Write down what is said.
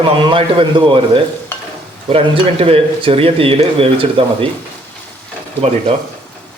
നന്നായിട്ട് വെന്ത് പോകരുത്. ഒരു 5 മിനിറ്റ് ചെറിയ തീയിൽ വേവിച്ചെടുത്താൽ മതി. ഇത് മതി കേട്ടോ.